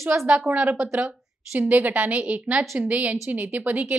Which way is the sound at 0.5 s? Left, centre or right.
Right.